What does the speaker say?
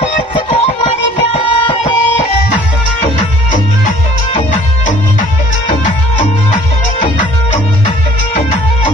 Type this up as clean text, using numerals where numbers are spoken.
(no speech)